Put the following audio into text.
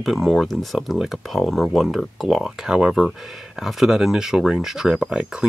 Bit more than something like a Polymer Wonder Glock. However, after that initial range trip, I cleaned